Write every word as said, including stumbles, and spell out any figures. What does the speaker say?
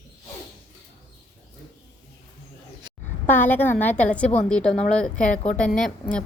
പാലൊക്കെ നന്നായി തിളച്ച് പൊന്തിട്ടോ. നമ്മൾ കിഴക്കോട്ട് തന്നെ.